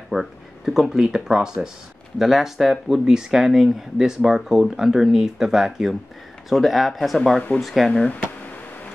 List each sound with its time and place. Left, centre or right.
0.1 s speech: centre
7.9 s speech: centre